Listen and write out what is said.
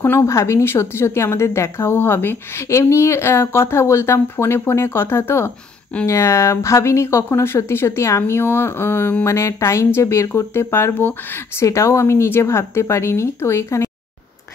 কখনো ভাবিনি সত্যি সত্যি আমাদের দেখাও হবে। এমনি কথা বলতাম ফোনে ফোনে কথা, তো ভাবিনি কখনো সত্যি সত্যি আমিও মানে টাইম যে বের করতে পারবো সেটাও আমি নিজে ভাবতে পারিনি। তো এখানে।